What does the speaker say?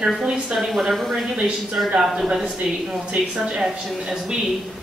Carefully study whatever regulations are adopted by the state and will take such action as we,